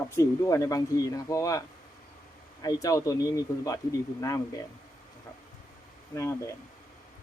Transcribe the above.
กับสิวด้วยในบางทีนะครับเพราะว่า ไอ้เจ้าตัวนี้มีคุณสมบัติที่ดีคือหน้ามันแบนนะครับ หน้าแบน